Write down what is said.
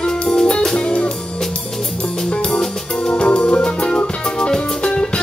(no speech)